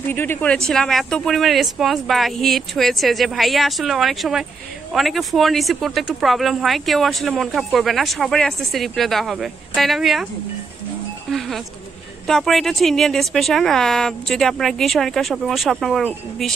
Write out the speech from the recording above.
ভিডিওটি করেছিলাম, এত পরিমাণে রেসপন্স বা হিট হয়েছে যে ভাইয়া আসলে অনেক সময় অনেকে ফোন রিসিভ করতে একটু প্রবলেম হয়, কেউ আসলে মন খারাপ করবে না, সবারই আস্তে আস্তে রিপ্লাই দেওয়া হবে, তাই না ভাইয়া? তারপরে এটা হচ্ছে ইন্ডিয়ান স্পেশাল। যদি আপনারা green Swarnika shopping mall shop number 20।